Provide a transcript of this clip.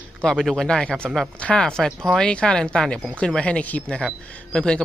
ก็ไปดูกันได้ครับสำหรับค่า Flashpoint ค่าอะไรต่างๆเนี่ยผมขึ้นไว้ให้ในคลิปนะครับ เพื่อนๆก็